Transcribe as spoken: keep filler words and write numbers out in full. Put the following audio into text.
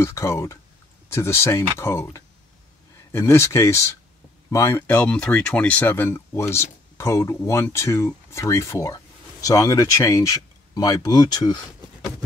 Code to the same code. In this case, my L M three twenty-seven was code one two three four. So I'm gonna change my Bluetooth.